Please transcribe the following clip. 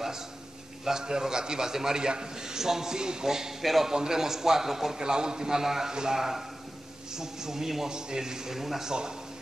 Las prerrogativas de María son 5, pero pondremos 4 porque la última la subsumimos en una sola.